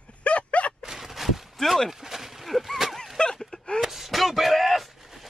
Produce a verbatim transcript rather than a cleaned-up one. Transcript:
Dylan! Stupid ass!